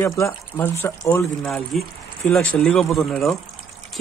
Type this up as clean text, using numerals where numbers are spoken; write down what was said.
Απλά μάζεψα όλη την άλγη, φύλαξα λίγο από το νερό.